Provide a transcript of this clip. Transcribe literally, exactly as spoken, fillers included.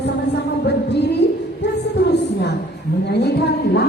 Sama-sama berdiri dan seterusnya menyanyikan.